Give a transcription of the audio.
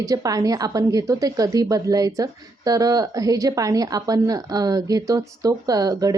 जे पाणी आपण घेतो ते कधी बदलायचं? तर हे जे पाणी आपण घेतोच तो.